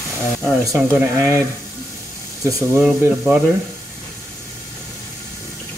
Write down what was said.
All right, so I'm gonna add just a little bit of butter.